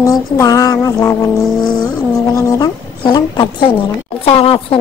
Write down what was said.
இன்னைக்கு தாராளமாக செலவு பண்ணுவீங்க. இன்னைக்குள்ள நிறம் இளம் பச்சை நிறம். விருச்சிக ராசி.